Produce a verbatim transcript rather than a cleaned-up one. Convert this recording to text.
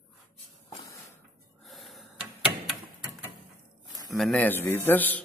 Με νέες βίδες.